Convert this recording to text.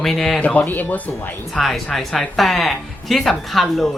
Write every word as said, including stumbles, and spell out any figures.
ไม่แน่ แต่ เนาะ Body Ever สวย ใช่ใช่ใช่แต่ที่สำคัญเลย